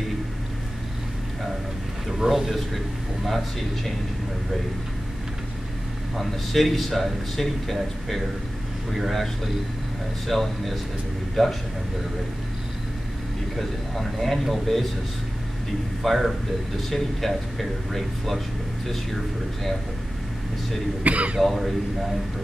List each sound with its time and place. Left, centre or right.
2.0 s speech: centre
6.1 s speech: centre
13.6 s speech: centre
16.0 s speech: centre
21.0 s speech: right
21.4 s speech: centre